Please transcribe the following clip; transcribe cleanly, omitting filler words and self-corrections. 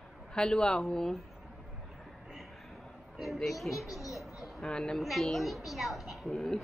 हलवा हो। देखिए, हाँ नमकीन।